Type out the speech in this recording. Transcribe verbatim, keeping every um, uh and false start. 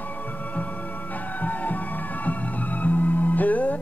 Deux.